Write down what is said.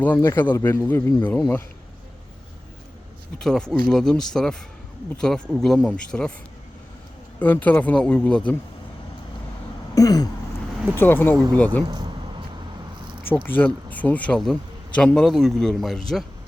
Buradan ne kadar belli oluyor bilmiyorum ama bu taraf uyguladığımız taraf, bu taraf uygulanmamış taraf. Ön tarafına uyguladım. Bu tarafına uyguladım. Çok güzel sonuç aldım. Camlara da uyguluyorum ayrıca.